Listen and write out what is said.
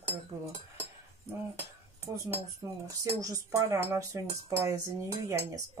Такое было. Ну, вот, поздно уснула. Все уже спали, она все не спала. Из-за нее я не спала.